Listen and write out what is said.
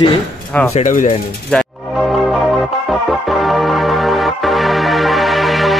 ହଁ। ସେଇଟା ବି ଯାଏନି।